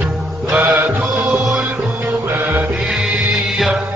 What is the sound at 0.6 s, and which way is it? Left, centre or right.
Music, right.